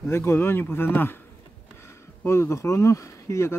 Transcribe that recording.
Δεν κολώνει πουθενά. Όλο το χρόνο ίδια.